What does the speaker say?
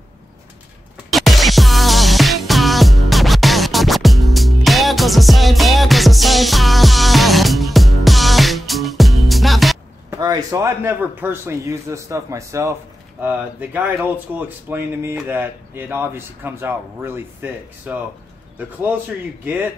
Alright, so I've never personally used this stuff myself. The guy at Old School explained to me that it obviously comes out really thick. So the closer you get,